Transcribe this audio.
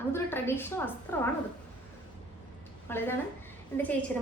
അങ്ങനത്തെ ഒരു ട്രഡീഷണൽ വസ്ത്രമാണത്. കോളേജാണ് എന്റെ ചേച്ചിയുടെ.